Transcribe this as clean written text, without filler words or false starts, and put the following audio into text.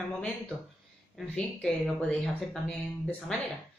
Al momento. En fin, que lo podéis hacer también de esa manera.